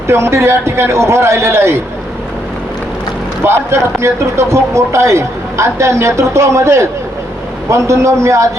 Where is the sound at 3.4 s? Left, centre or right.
Right.